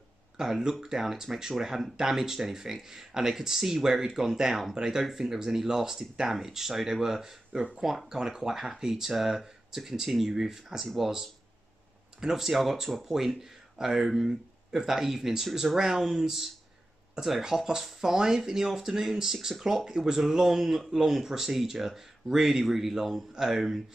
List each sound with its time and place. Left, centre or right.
0.4 s speech: centre